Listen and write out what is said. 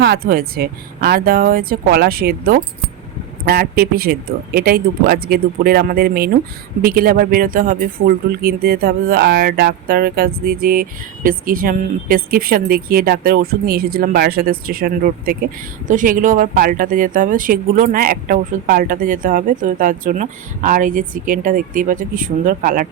ভাত হয়েছে, আর দেওয়া হয়েছে কলা সেদ্ধ আর পেঁপে সেদ্ধ। এটাই আজকে দুপুরের আমাদের মেনু। বিকেলে আবার বেরোতে হবে, ফুল টুল কিনতে যেতে হবে। আর ডাক্তারের কাছ দিয়ে যে প্রেসক্রিপশন দেখিয়ে ডাক্তারের ওষুধ নিয়ে এসেছিলাম বারাসাত স্টেশন রোড থেকে, তো সেগুলো আবার পাল্টাতে যেতে হবে। সেগুলো না, একটা ওষুধ পাল্টাতে যেতে হবে, তো তার জন্য। আর এই যে চিকেনটা দেখতেই পাচ্ছ কি সুন্দর কালার।